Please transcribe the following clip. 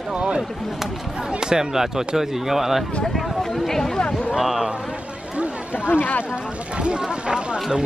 Xem là trò chơi gì các bạn ơi. Đông.